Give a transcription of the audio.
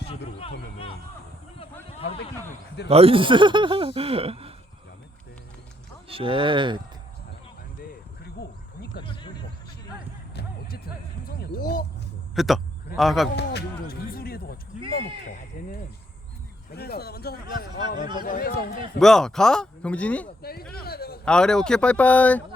제대로 못하면은 바로 뺏기고 그대로. Nice. Shit. 근데 그리고 보니까 주혁이가 확실히 어쨌든 삼성이었잖아. 했다. 아, 까비. 전술 이해도가 존나 높아. 쟤는 자기가 고생했어, 고생했어. 뭐야, 가? 병진이? 아, 그래, 오케이, 빠이빠이.